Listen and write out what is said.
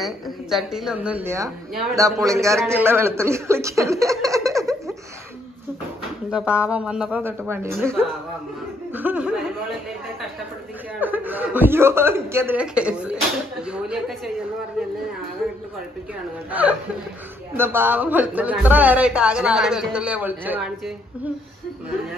ചട്ടിയിലൊന്നുമില്ല. ഇതാ പുളിങ്കറിക്കുള്ള വെളുത്തുള്ളി പൊളിക്കാണ്. എന്താ പാവം വന്നപ്പോ തൊട്ട് പണിയാണ്. അയ്യോ, എനിക്കെതിരെ കേസ്. ജോലിയൊക്കെ ചെയ്യുന്ന പറഞ്ഞ എന്നെ ആകെ ഇട്ട് കുഴപ്പിക്കുകയാണ് കേട്ടോ. എന്താ പാവം വെളുത്തുള്ളി ഇത്ര നേരമായിട്ട് ആകെ 4 വെളുത്തുള്ളിയാ പൊളിച്ചത്. കാണിച്ചേ.